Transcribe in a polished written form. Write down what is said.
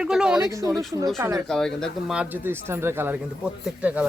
এগুলো অনেক সুন্দর সুন্দর কালার। কালার কিন্তু একদম মার্জিত স্ট্যান্ডার্ড কালার কিন্তু প্রত্যেকটা কালার।